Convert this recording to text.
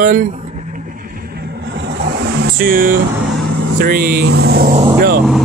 1, 2, 3, no.